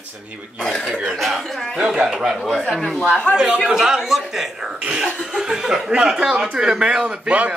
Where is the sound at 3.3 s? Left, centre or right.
Centre.